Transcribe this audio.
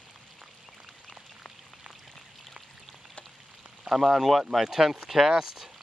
I'm on what, my 10th cast?